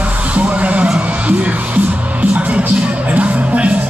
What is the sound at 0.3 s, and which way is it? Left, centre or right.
Music, right.